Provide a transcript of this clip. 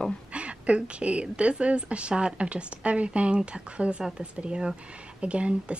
Okay, this is a shot of just everything to close out this video. Again, this